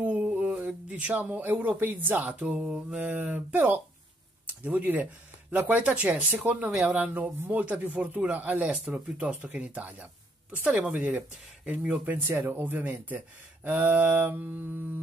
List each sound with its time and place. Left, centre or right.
0.0 s mantra: right
0.7 s a sound: right
1.1 s speech: right
2.6 s mantra: centre
3.0 s speech: right
5.9 s speech: right
6.7 s mantra: centre
7.0 s speech: right
12.2 s speech: right
14.3 s mantra: right